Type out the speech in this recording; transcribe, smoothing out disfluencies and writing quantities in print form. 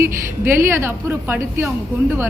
வெளியே அதை அப்புறப்படுத்தி அவங்க கொண்டு வர.